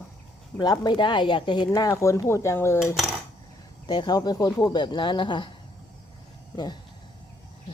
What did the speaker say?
รับไม่ได้ อยากจะเห็นหน้าคนพูดจังเลย แต่เขาเป็นคนพูดแบบนั้นนะคะ เนี่ย